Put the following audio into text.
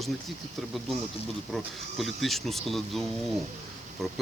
Не тільки треба думати буде про політичну складову, про